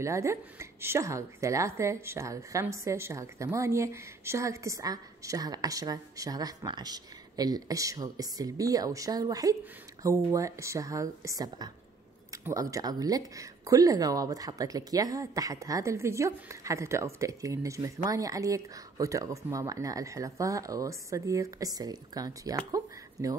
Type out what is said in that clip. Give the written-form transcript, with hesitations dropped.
الولادة شهر 3، شهر 5، شهر 8، شهر 9، شهر 10، شهر 12. الأشهر السلبية أو الشهر الوحيد هو شهر 7. وأرجع أقول لك كل الروابط حطيت لك إياها تحت هذا الفيديو حتى تعرف تأثير النجمة 8 عليك وتعرف ما معنى الحلفاء والصديق السري. وكانت وياكم.